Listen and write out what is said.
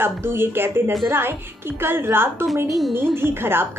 Abdu ये कहते नजर आए कि कल रात तो मेरी नींद ही खराब।